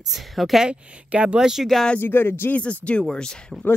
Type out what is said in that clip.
Okay? God bless you guys. You go to Jesus Doers.